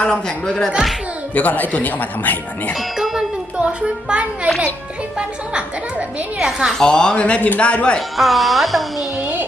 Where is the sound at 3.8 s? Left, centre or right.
Right.